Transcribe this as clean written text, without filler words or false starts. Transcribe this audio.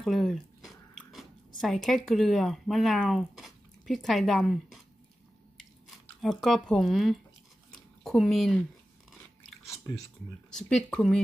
เลย ใส่แค่เกลือ มะนาว พริกไทยดำ แล้วก็ผง cumin. Spitz cumin. Spitz cumin.